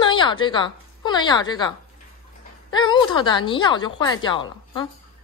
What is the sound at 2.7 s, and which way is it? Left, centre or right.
Speech, centre.